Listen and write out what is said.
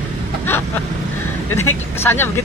Jadi kesannya begitu.